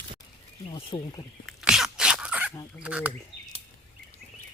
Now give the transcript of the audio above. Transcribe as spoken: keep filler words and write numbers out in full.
หน่อสูงเพิ่น หักเลย